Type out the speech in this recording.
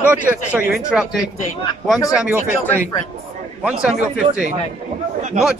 Not just, sorry, you're interrupting. 1 Samuel 15. 1 Samuel 15. Not